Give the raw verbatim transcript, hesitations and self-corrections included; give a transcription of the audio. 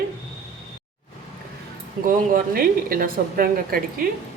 గోంగూరని ఇలా శుభ్రంగా కడిగి.